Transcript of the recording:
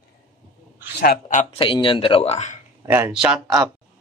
Shut up sa inyong dalawa. Ayan, shut up.